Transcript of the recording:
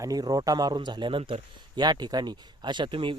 आणि रोटा मारून झाल्यानंतर या ठिकाणी अशा तुम्ही.